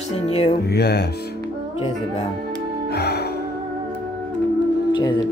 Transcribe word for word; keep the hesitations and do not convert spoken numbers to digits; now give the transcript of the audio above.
Than you. Yes. Jezebel. Jezebel.